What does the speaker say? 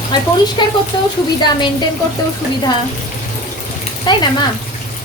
আর পরিষ্কার করতেও সুবিধা, মেনটেন করতেও সুবিধা, তাই না মা?